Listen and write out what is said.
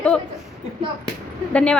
धन्यवाद.